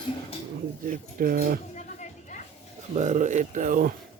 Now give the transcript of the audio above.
একটা আবার এটাও।